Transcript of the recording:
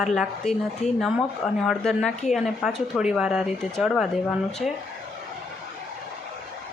લાગતી નથી. નમક અને હળદર નાખી અને પાછું થોડી વાર આ રીતે ચડવા દેવાનું છે.